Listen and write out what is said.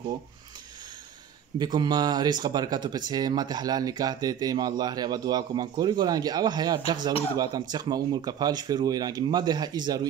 بیکو مہ رزقہ برکتو پیڅھے، متے حلال نکاح دیت، اے مہ اللہ رے اوا دعا کومان۔ کوریکو ران کی اوا ہیہ ڈق ضرور بیتی بغاتام، څیق مہ عمر کپال اشپیرو ہوئے ران کی مہ دیہہ ای ضرور۔